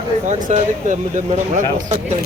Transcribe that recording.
ಸಾಕು ಸರ್, ಅದಕ್ಕೆ ಮೇಡಮ್.